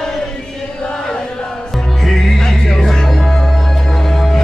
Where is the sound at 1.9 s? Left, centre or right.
Centre.